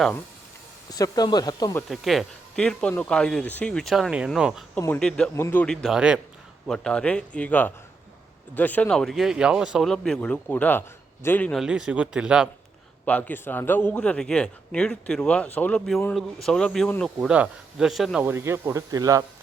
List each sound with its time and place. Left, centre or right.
0.9 s speech: centre
1.9 s a man's voice: centre
13.1 s a man's voice: centre